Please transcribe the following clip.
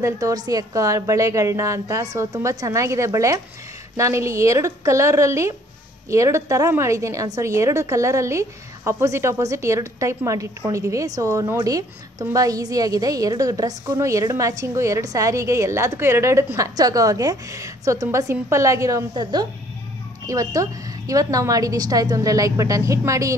ತೋರಿಸಿ ಅಕ್ಕ ಬಳೆಗಳನ್ನ ಅಂತ. ಸೊ ತುಂಬ ಚೆನ್ನಾಗಿದೆ ಬಳೆ. ನಾನಿಲ್ಲಿ ಎರಡು ಕಲರಲ್ಲಿ ಎರಡು ಥರ ಮಾಡಿದ್ದೀನಿ, ಸಾರಿ, ಎರಡು ಕಲರಲ್ಲಿ ಅಪೋಸಿಟ್ ಅಪೋಸಿಟ್ ಎರಡು ಟೈಪ್ ಮಾಡಿ ಇಟ್ಕೊಂಡಿದ್ದೀವಿ. ಸೊ ನೋಡಿ, ತುಂಬ ಈಸಿಯಾಗಿದೆ. ಎರಡು ಡ್ರೆಸ್ಗೂ ಎರಡು ಮ್ಯಾಚಿಂಗು, ಎರಡು ಸ್ಯಾರಿಗೆ ಎಲ್ಲದಕ್ಕೂ ಎರಡೆರಡಕ್ಕೆ ಮ್ಯಾಚ್ ಆಗೋ ಹಾಗೆ. ಸೊ ತುಂಬ ಸಿಂಪಲ್ ಆಗಿರೋವಂಥದ್ದು. ಇವತ್ತು ನಾವು ಮಾಡಿದ್ದು ಇಷ್ಟ ಆಯಿತು ಅಂದರೆ like button hit ಮಾಡಿ.